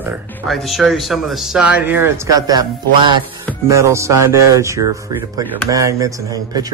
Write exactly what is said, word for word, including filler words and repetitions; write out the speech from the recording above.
All right, to show you some of the side here, it's got that black metal side there that you're free to put your magnets and hang pictures.